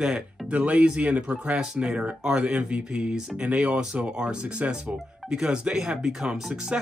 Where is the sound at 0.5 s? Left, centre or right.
Right.